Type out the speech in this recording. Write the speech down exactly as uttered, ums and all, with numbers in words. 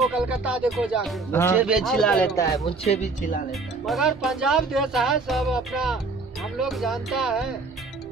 कलकत्ता देखो जाके। मुझे भी छिला लेता है, मुझे भी छिला लेता है। मगर पंजाब देश है सब अपना, हम लोग जानता है।